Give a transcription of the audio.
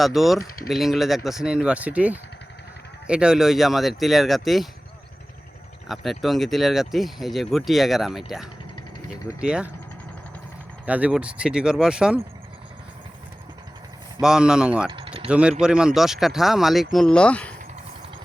দূর বিল্ডিংগুলো দেখতেছেন ইউনিভার্সিটি। এটা হইলো ওই যে আমাদের তিলেরগাতি, আপনার টঙ্গী তিলেরগাতি, এই যে গুটিয়া গ্রাম, এটা এই যে গুটিয়া, গাজীপুর সিটি কর্পোরেশন, 52 নং ওয়ার্ড। জমির পরিমাণ 10 কাঠা, মালিক মূল্য।